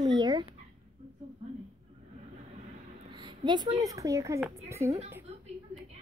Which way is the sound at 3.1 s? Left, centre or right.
Centre.